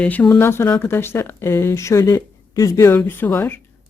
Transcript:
Şimdi bundan sonra arkadaşlar şöyle düz bir örgüsü var.